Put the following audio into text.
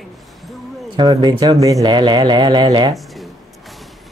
Xếp bên, xếp bên, lẹ lẹ lẹ lẹ lẹ.